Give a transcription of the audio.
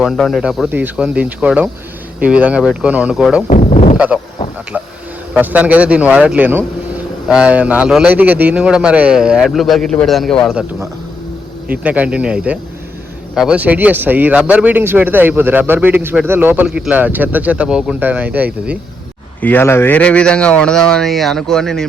వంట వండేటప్పుడు తీసుకొని దించుకోవడం, ఈ విధంగా పెట్టుకొని వండుకోవడం కథం. అట్లా ప్రస్తుతానికైతే దీన్ని వాడట్లేను. 4 రోజులు అయితే ఇక దీన్ని కూడా మరి యాడ్ బ్లూ బకెట్లు పెడదానికే వాడతట్టున్నా, ఇట్నే కంటిన్యూ అయితే. కాకపోతే సెట్ చేస్తా, ఈ రబ్బర్ బీటింగ్స్ పెడితే అయిపోద్ది. రబ్బర్ బీటింగ్స్ పెడితే లోపలికి ఇట్లా చెత్త చెత్త పోకుండా అయితే అవుతుంది. ఇవాళ వేరే విధంగా వండదామని అనుకోని నేను.